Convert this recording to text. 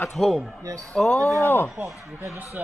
At home. Yes. Oh. If you have a pot, you can just.